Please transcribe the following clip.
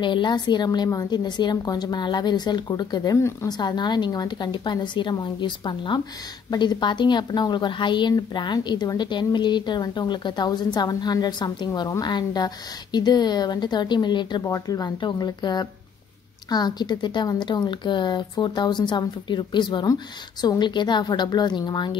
எல்லா சீரம்லேயுமே வந்து இந்த சீரம் கொஞ்சம் நல்லாவே ரிசல்ட் கொடுக்குது. ஸோ அதனால் நீங்கள் வந்து கண்டிப்பாக இந்த சீரம் வாங்கி யூஸ் பண்ணலாம். பட் இது பார்த்தீங்க அப்படின்னா உங்களுக்கு ஒரு high end brand. இது வந்து 10 மில்லி லிட்டர் வந்துட்டு உங்களுக்கு 1700 சம்திங் வரும். அண்ட் இது வந்து 30 மில்லி லிட்டர் பாட்டில் வந்துட்டு உங்களுக்கு கிட்டத்தட்ட வந்துட்டு உங்களுக்கு 4750 ருபீஸ் வரும். ஸோ உங்களுக்கு எது அஃபோர்டபுளோ அது நீங்கள் வாங்கி.